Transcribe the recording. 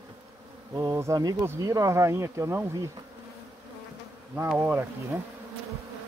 Os amigos viram a rainha que eu não vi na hora aqui, né?